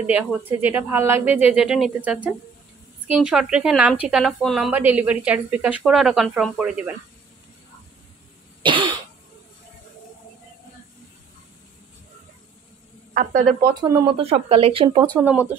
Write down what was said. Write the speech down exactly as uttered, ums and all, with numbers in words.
দেওয়া হচ্ছে। যেটা ভাল লাগবে, যে যেটা নিতে চাচ্ছেন স্ক্রিনশট রেখে নাম, ঠিকানা, phone number, delivery charge বিকাশ করে অর্ডার কনফার্ম করে দিবেন। আপনাদের পছন্দ মতো সব কালেকশন, পছন্দ মতো।